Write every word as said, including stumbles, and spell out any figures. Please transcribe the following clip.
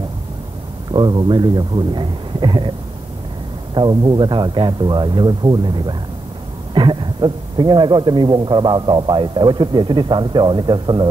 โอ้ยผมไม่รู้จะพูดไง ถ้าผมพูดก็เท่ากับแก้ตัวอย่าไปพูดเลยดีกว่า แล้วถึงยังไงก็จะมีวงคาราบาวต่อไป แต่ว่าชุดเดี่ยวชุดที่สามที่จะออกนี่จะเสนอ